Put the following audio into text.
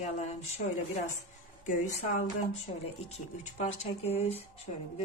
Şöyle biraz göğüs aldım. Şöyle 2-3 parça göğüs. Şöyle bir.